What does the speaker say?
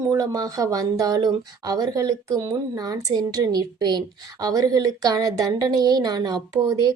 மூலமாக வந்தாலும் அவர்களுக்கு முன் நான் சென்று நிற்பேன். அவர்களுக்கான தண்டனையை நான் அப்போதே.